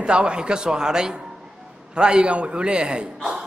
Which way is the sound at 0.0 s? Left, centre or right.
Centre.